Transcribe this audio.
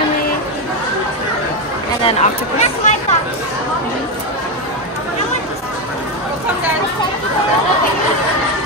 And then octopus. That's my box.